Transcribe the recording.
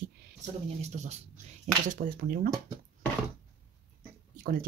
Solo venían estos dos. Entonces puedes poner uno y con el